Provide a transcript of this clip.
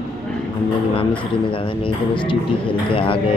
हम लोग इमामी सिटी में ज़्यादा नहीं थे, बस टीटी खेल के आ गए।